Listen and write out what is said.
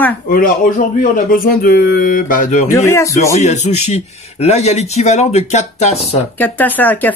Alors aujourd'hui, on a besoin de riz à sushi. Là, il y a l'équivalent de 4 tasses. 4 tasses à café.